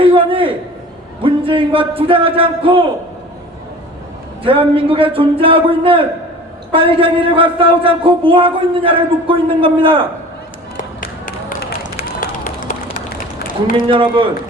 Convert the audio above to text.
의원이 문재인과 투쟁하지 않고 대한민국에 존재하고 있는 빨갱이들과 싸우지 않고 뭐하고 있느냐를 묻고 있는 겁니다. 국민 여러분,